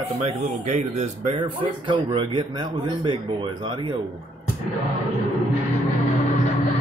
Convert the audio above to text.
To make a little gate of this barefoot cobra getting out with them big boys. Audio.